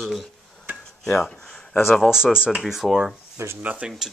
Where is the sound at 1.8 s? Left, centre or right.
Centre.